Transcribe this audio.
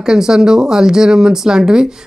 Parkinson, Alzheimer's లాంటివి.